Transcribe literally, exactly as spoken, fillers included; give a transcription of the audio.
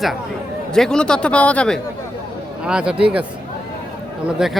আচ্ছা, যে কোনো তথ্য পাওয়া যাবে। আচ্ছা, ঠিক আছে, আমরা দেখা।